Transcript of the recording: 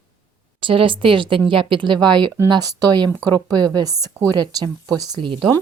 Через тиждень я підливаю настоєм кропиви з курячим послідом.